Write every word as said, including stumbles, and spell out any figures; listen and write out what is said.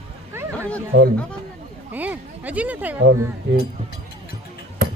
Hello. હે, હજી નથી આવ્યા? હલો, એક.